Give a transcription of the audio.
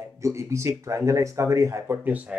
जो एबीसी एक ट्रायंगल है, इसका अगर ये हाइपोटेन्यूज है।